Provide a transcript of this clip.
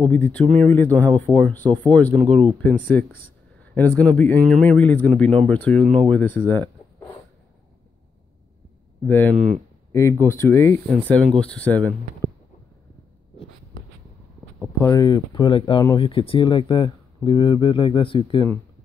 OBD2 main relays don't have a 4, so 4 is gonna go to pin 6, and it's gonna be, and your main relay is gonna be numbered, so you'll know where this is at. Then 8 goes to 8 and 7 goes to 7. I'll probably put like, I don't know if you could see it like that, leave it a bit like that so you can